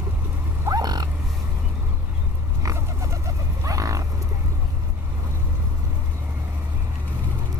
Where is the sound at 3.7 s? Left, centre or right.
Right.